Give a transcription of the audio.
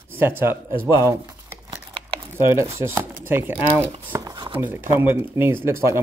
setup as well. So let's just take it out. What does it come with? It looks like I